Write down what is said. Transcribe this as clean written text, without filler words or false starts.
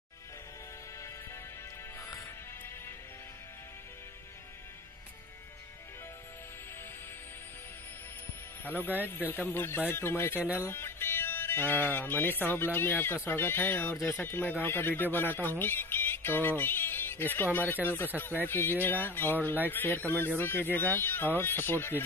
Hello guys, welcome back to my channel Manish Sahu blog में आपका स्वागत है। और जैसा कि मैं गांव का वीडियो बनाता हूं, तो इसको हमारे चैनल को सब्सक्राइब कीजिएगा और like share comment जरूर कीजिएगा और सपोर्ट कीजिएगा।